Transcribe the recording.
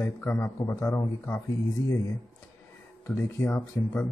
Type का मैं आपको बता रहा हूँ कि काफ़ी इजी है ये। तो देखिए आप सिंपल।